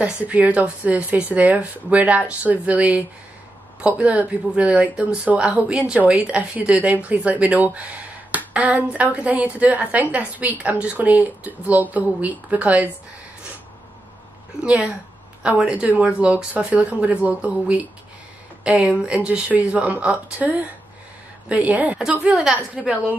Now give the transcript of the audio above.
Disappeared off the face of the earth were actually really popular, that people really liked them. So I hope you enjoyed. If you do, then please let me know, and I will continue to do it. I think this week I'm just going to vlog the whole week because, yeah, I want to do more vlogs, so I feel like I'm going to vlog the whole week and just show you what I'm up to. But yeah, I don't feel like that's going to be a long